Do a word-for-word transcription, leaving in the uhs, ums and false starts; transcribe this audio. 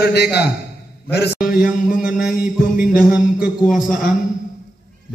Merdeka. Yang mengenai pemindahan kekuasaan.